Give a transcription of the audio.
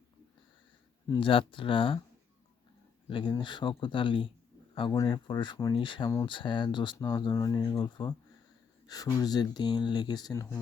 যাত্রা লিখেছেন শওকত আলী। আগুনের পরশমণি, শ্যামল ছায়া, জ্যোৎস্না জননীর গল্প, সূর্যের দিন লিখেছেন।